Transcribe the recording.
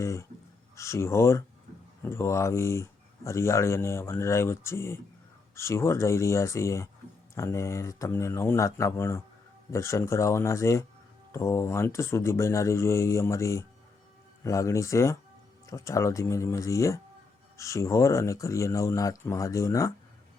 શિહોર. જો આવી હરિયાળી અને વનરાઈ વચ્ચે શિહોર જઈ રહ્યા છીએ અને તમને નવનાથના પણ દર્શન કરાવવાના છે, તો અંત સુધી બન્યા રહેજો એવી અમારી લાગણી છે. તો ચાલો ધીમે ધીમે જઈએ શિહોર અને કરીએ નવનાથ મહાદેવના.